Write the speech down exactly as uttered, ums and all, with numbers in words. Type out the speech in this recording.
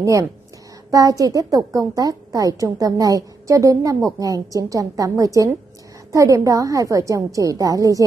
Niệm. Và chị tiếp tục công tác tại trung tâm này cho đến năm một nghìn chín trăm tám mươi chín. Thời điểm đó hai vợ chồng chị đã ly dị.